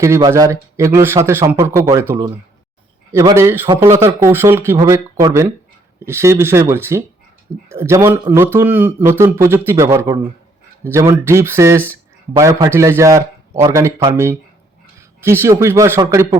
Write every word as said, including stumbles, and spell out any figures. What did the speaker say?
পাইকারি বাজার, এগুলোর সাথে সম্পর্ক গড়ে তুলুন। এবারে সফলতার কৌশল কিভাবে করবেন সেই বিষয়ে বলছি। যেমন নতুন নতুন প্রযুক্তি ব্যবহার করুন, যেমন ড্রিপ সেচ, bio fertiliser, organic farming. কৃষি অফিস বা সরকারি।